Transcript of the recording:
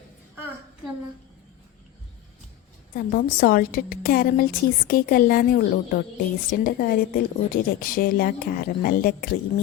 സംഭവം salted caramel cheese cake അല്ലാന്നേ ഉള്ളൂ കേട്ടോ. ടേസ്റ്റിന്റെ കാര്യത്തിൽ ഒരു രക്ഷയില്ല. കാരമലിന്റെ ക്രീമി.